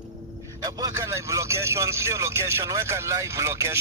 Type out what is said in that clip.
Hebu weka live location, sio location, weka live location.